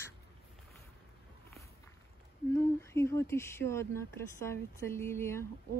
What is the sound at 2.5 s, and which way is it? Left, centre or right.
Speech, centre.